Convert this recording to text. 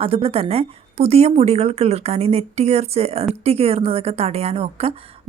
അതുപോലെ തന്നെ പുതിയ മുടികൾ കിളിർക്കാൻ, ഈ നെറ്റി കയറുന്നതൊക്കെ തടയാനും ഒക്കെ.